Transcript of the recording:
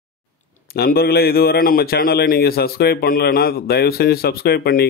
நண்பர்களே, இதுவரை நம்ம சேனலை நீங்கள் சப்ஸ்கிரைப் பண்ணலைன்னா தயவு செஞ்சு சப்ஸ்கிரைப் பண்ணி.